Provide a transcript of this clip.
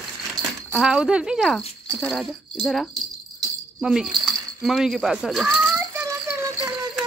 हाँ उधर नहीं जा, उधर आ जा, इधर आ, मम्मी के पास आ जा।